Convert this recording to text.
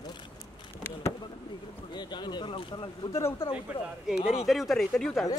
उतर उतर उतर, इधर इधर ही उतर, इधर ही उतर।